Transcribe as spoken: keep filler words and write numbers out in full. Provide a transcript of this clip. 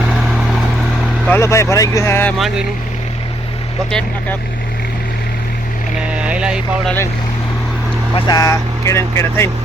તો હાલો ભાઈ, ભરાઈ ગયું છે માંડવીનું બકેટ આખે અને હેલા એ પાવડા લઈને પાછા કેડે ને કેડે થઈને.